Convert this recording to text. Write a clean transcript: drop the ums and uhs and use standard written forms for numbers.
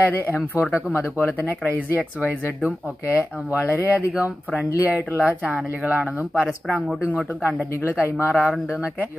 അതായത് M4 ടെക്കും അതുപോലെ തന്നെ ക്രൈസി XYZും ഒക്കെ വളരെയധികം ഫ്രണ്ട്ലി ആയിട്ടുള്ള ചാനലുകളാണെന്നും പരസ്പരം അങ്ങോട്ടും ഇങ്ങോട്ടും കണ്ടന്റുകൾ കൈമാറാറുണ്ട് എന്നൊക്കെ.